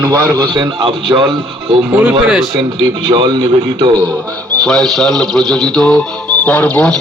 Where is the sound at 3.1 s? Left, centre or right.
Right.